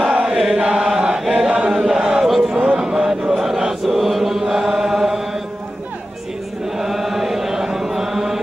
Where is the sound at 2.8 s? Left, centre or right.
Centre.